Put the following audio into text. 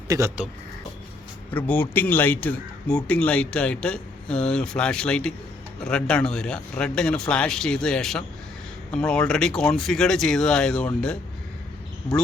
കത്തും. ഒരു ബൂട്ടിംഗ് ലൈറ്റായിട്ട് ഫ്ലാഷ് ലൈറ്റ് റെഡാണ് വരിക. റെഡ് ഇങ്ങനെ ഫ്ലാഷ് ചെയ്ത ശേഷം നമ്മൾ ഓൾറെഡി കോൺഫിഗേർഡ് ചെയ്തതായതുകൊണ്ട് ബ്ലൂ.